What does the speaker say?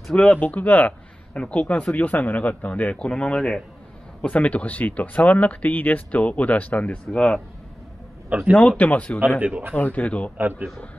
それは僕が交換する予算がなかったので、このままで収めてほしいと、触んなくていいですってオーダーしたんですが、治ってますよね。ある程度は。ある程度。ある程度。